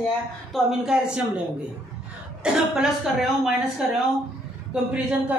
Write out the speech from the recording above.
है तो हम इनका एलसीएम लेंगे। प्लस कर रहे हो, माइनस कर रहे हो, कंपेरिजन कर।